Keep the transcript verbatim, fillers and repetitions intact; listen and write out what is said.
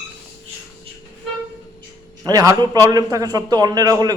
এই হাঁটুর প্রবলেম থাকা সত্ত্বেও অন্যেরা হলে।